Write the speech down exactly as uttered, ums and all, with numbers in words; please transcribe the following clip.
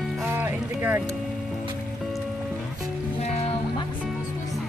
Uh, in the garden? Well, Maximus was